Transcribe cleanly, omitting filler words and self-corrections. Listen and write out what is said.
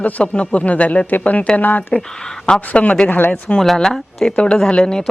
स्वप्न पूर्ण झालं ते, पण त्यांना ते आपसामध्ये घालायचं मुलाला, ते तेवढं झालं नाही.